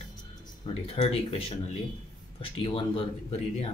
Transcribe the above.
ನೋಡಿ, third ಈಕ್ವೇಷನಲ್ಲಿ first U1 ಬರೀರಿ.